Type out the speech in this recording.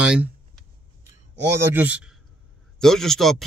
Or they'll just start.